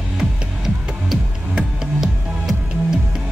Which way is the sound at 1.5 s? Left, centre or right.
Centre.